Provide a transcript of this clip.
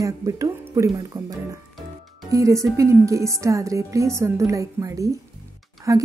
ಹಾಕ್ಬಿಟ್ಟು ಪುಡಿ ಮಾಡ್ಕೊಂಬರೋಣ. ಈ ರೆಸಿಪಿ ನಿಮಗೆ ಇಷ್ಟ ಆದರೆ ಪ್ಲೀಸ್ ಒಂದು ಲೈಕ್ ಮಾಡಿ. ಹಾಗೆ.